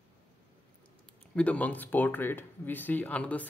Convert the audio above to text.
With the monk's portrait, we see another